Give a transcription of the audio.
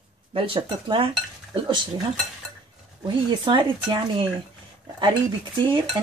بلشت تطلع القشرة، ها، وهي صارت يعني قريبة كتير.